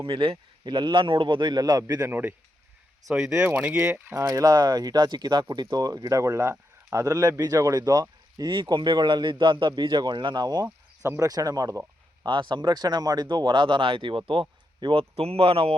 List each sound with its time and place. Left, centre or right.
0.6 s speech: right
2.0 s speech: right
4.1 s speech: right
5.7 s speech: right
8.6 s speech: right
10.7 s cricket: right
11.2 s speech: right
12.2 s speech: right
14.8 s speech: right